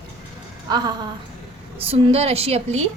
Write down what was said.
आहा हा, सुंदर अशी आपली.